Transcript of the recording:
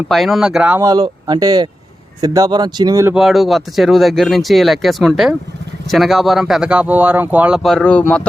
పైన ఉన్న గ్రామాలు అంటే సిద్ధాపురం, చినిమిల్లిపాడు, కొత్త చెరువు దగ్గర నుంచి లెక్కేసుకుంటే చినకాపురం, పెదకాపవరం, కోళ్లపర్రు మొత్తం.